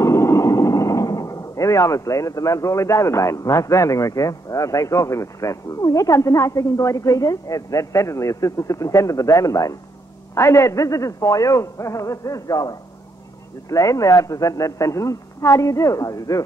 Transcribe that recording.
Here we are, Miss Lane, at the Mount Raleigh Diamond Mine. Nice landing, Ricky. Well, thanks awfully, Mr. Cranston. Oh, here comes a nice-looking boy to greet us. It's Ned Fenton, the assistant superintendent of the diamond mine. Hi, Ned. Visitors for you. Well, this is jolly. Miss Lane, may I present Ned Fenton? How do you do? How do you do?